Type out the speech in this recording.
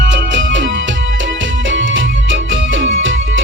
(no speech)